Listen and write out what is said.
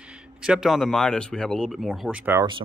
Except on the Midas, we have a little bit more horsepower, so